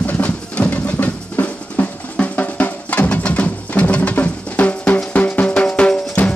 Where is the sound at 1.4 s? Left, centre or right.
Left.